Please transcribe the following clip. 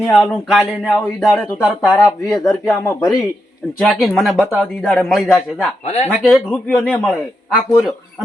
આલું કાલે ને આવો ઈ દાડે તો તારા તારા 20,000 રૂપિયા આમાં ભરી અને ચેકિંગ મને બતાવ, ઈ દાડે મળી જશે, જા. નકે એક રૂપિયો નહીં મળે. આ કોર્યો.